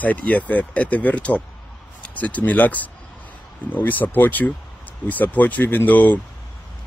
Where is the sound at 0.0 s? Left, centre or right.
Left.